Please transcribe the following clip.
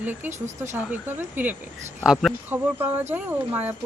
ছেলেকে সুস্থ স্বাভাবিকভাবে ফিরে পেয়েছি। আপনার খবর পাওয়া যায় ও মায়াপুর।